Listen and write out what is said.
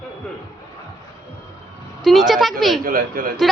তুই নিচে থাকবি? চলে। তুই।